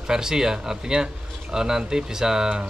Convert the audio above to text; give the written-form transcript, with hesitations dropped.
Versi ya, artinya nanti bisa.